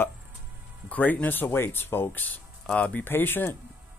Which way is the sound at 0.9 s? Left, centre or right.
Left.